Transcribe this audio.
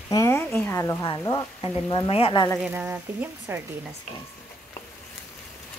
And ihalo-halo. And then mamaya lalagay na natin yung sardinas, guys.